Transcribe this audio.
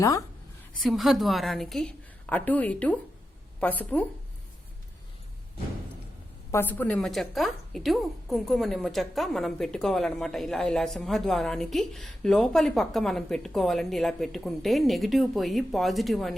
ఇలా సింహద్వారానికి అటు ఇటు పసుపు నిమ్మ చెక్క, ఇటు కుంకుమ నిమ్మ చెక్క మనం పెట్టుకోవాలన్నమాట. ఇలా సింహద్వారానికి లోపలి పక్క మనం పెట్టుకోవాలండి. ఇలా పెట్టుకుంటే నెగిటివ్ పోయి పాజిటివ్.